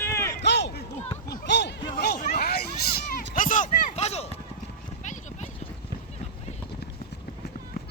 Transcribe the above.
Go! Go! Go! 아이씨! 빠져! 빠져! 빨리 줘, 빨리 줘. 빨리.